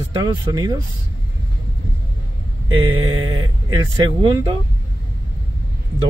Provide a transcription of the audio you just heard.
Estados Unidos, el segundo.